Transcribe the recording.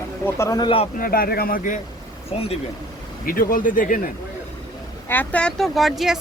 প্রতারণা হলে আপনারা ডাইরেক্ট আমাকে ফোন দিবেন, ভিডিও কল দিয়ে দেখে নেন। এত এত গর্জিয়াস।